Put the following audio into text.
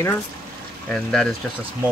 And that is just a small